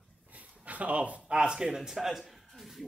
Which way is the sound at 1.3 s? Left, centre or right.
Right.